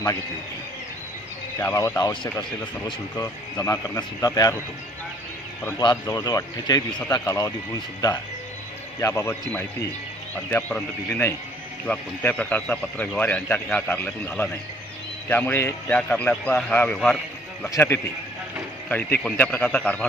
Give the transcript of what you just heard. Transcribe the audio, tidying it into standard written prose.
मागितली होती. त्याबाबत आवश्यक असलेलं सर्व शुल्क जमा करण्याससुद्धा तयार होतो, परंतु आज जवळजवळ 48 दिवसाचा कालावधी होऊनसुद्धा याबाबतची माहिती अद्यापपर्यंत दिली नाही किंवा कोणत्याही प्रकारचा पत्रव्यवहार यांच्या ह्या कार्यालयातून झाला नाही. त्यामुळे या कार्यालयाचा हा व्यवहार लक्षात येते का इथे कोणत्या प्रकारचा कारभार.